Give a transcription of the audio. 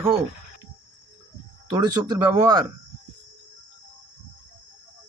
দেখো, তড়িৎ শক্তির ব্যবহার।